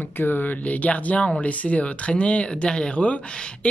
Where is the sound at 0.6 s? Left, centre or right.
Left.